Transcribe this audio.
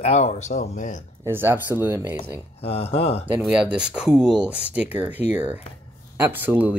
Hours, oh man. It's absolutely amazing. Uh-huh. Then we have this cool sticker here. Absolutely.